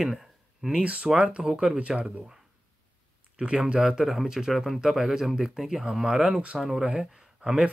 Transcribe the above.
निस्वार्थ होकर विचार दो, क्योंकि हम ज़्यादातर हमें चिड़चिड़ापन तब आएगा जब हम देखते हैं कि हमारा नुकसान हो रहा है, हमें।